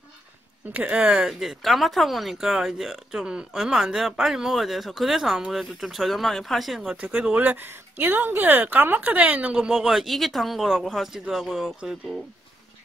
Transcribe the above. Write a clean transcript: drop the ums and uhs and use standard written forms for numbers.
이렇게, 예, 이제 까맣다 보니까 이제 좀 얼마 안 돼요. 빨리 먹어야 돼서. 그래서 아무래도 좀 저렴하게 파시는 것 같아요. 그래도 원래 이런 게 까맣게 되어 있는 거 먹어야 이게 단 거라고 하시더라고요. 그래도.